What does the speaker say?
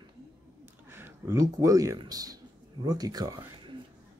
Luke Williams, rookie card.